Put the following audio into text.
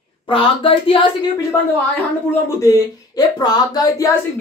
ප්‍රාග් ඓතිහාසිකය පිළිබඳව ආය අහන්න පුළුවන් පුතේ. ඒ ප්‍රාග් ඓතිහාසික.